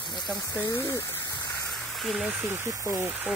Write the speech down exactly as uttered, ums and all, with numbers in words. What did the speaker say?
ไม่ต้องซื้อ กินในสิ่งที่ปลูกปลูก